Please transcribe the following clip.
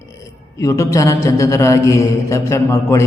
YouTube channel ಚಂದ್ರರಾಗಿ subscribe ಮಾಡ್ಕೊಳ್ಳಿ.